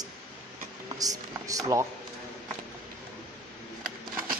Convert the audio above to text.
Slog.